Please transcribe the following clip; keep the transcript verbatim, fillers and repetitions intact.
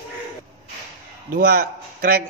Dua. Craig.